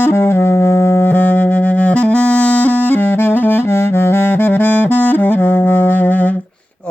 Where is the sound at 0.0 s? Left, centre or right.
Left.